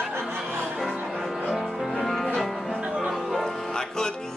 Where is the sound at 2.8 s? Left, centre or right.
Right.